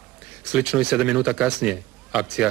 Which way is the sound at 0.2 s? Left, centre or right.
Centre.